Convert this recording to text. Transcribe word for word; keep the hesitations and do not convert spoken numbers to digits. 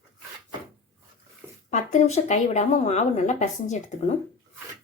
பத்து நிமிஷம் கை விடாமல் மாவு நல்லா பிசைஞ்சு எடுத்துக்கணும்.